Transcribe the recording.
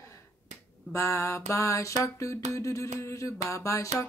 Bye bye shark doo doo doo doo doo doo. Bye bye shark.